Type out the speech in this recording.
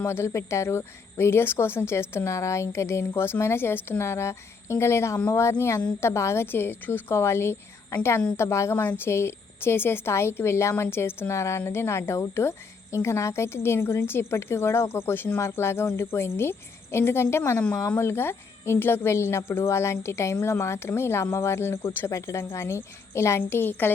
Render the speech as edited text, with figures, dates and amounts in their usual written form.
మొదలుపెట్టారు? వీడియోస్ కోసం చేస్తున్నారా? ఇంకా దేనికోసమైనా చేస్తున్నారా? ఇంకా లేదా అమ్మవారిని అంత బాగా చూసుకోవాలి అంటే అంత బాగా మనం చేసే స్థాయికి వెళ్ళామని చేస్తున్నారా అన్నది నా డౌట్. ఇంకా నాకైతే దీని గురించి ఇప్పటికీ కూడా ఒక క్వశ్చన్ మార్క్ లాగా ఉండిపోయింది. ఎందుకంటే మనం మామూలుగా ఇంట్లోకి వెళ్ళినప్పుడు అలాంటి టైంలో మాత్రమే ఇలా అమ్మవార్లను కూర్చోపెట్టడం కానీ ఇలాంటి.